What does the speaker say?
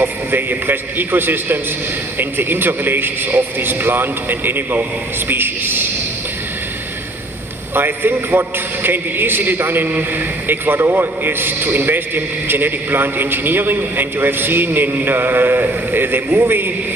Of the present ecosystems and the interrelations of these plant and animal species. I think what can be easily done in Ecuador is to invest in genetic plant engineering, and you have seen in the movie.